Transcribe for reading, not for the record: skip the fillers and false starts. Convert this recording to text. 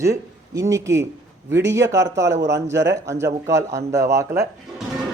இன்னைக்கு விடிய கார்த்தால ஒரு 5:30 5:45 அந்த வாக்கில்.